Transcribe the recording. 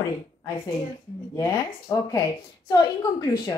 I think. Yes. Okay. So in conclusion,